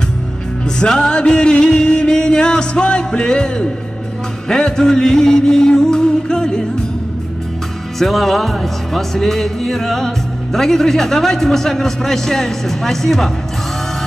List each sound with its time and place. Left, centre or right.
0.7 s music: centre
4.5 s speech: centre
8.0 s speech: centre